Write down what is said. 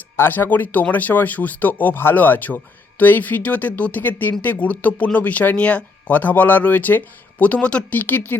আশা করি তোমরা সবাই সুস্থ ও ভালো আছো। তো এই ভিডিওতে দু থেকে তিনটে গুরুত্বপূর্ণ বিষয় নিয়ে কথা বলার রয়েছে। প্রথমত টিকিট।